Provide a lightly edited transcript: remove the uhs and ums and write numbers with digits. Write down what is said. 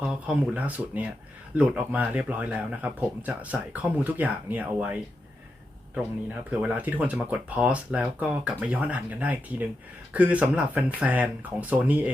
ข้อมูลล่าสุดเนี่ยหลุดออกมาเรียบร้อยแล้วนะครับ ผมจะใส่ข้อมูลทุกอย่างเนี่ยเอาไว้ ตรงนี้นะครับเผื่อเวลาที่ทุกคนจะมากด pause แล้วก็กลับมาย้อนอ่านกันได้อีกทีนึง คือสำหรับแฟนๆ ของ Sony.